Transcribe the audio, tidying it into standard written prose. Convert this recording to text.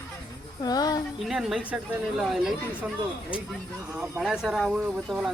ಇನ್ನೇನು mic set ಇಲ್ಲ, lightings ಒಂದು ಬಳೆ ಸರ ಅವು ಇವು ಬರ್ತಾವಲ್ಲ.